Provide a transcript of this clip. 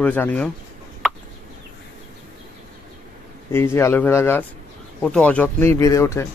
করে জানিও। এই যে অ্যালোভেরা গাছ, ও তো অযত্নেই বেড়ে ওঠে।